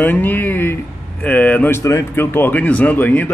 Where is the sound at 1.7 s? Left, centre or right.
Left; by 3.3 s centre.